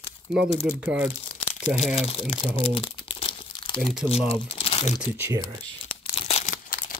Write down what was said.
Another good card to have and to hold and to love and to cherish.